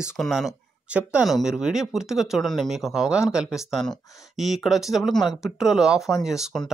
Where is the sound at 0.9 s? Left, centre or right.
Centre.